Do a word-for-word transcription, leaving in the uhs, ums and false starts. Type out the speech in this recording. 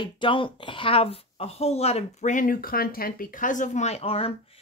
I don't have a whole lot of brand new content because of my arm.